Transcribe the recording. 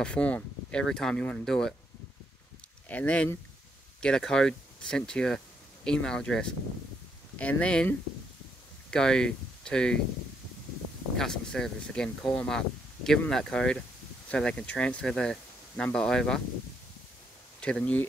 A form every time you want to do it, and then get a code sent to your email address, and then go to customer service again, call them up, give them that code so they can transfer the number over to the new.